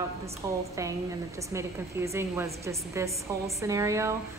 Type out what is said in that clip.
This whole thing, and it just made it confusing, was just this whole scenario.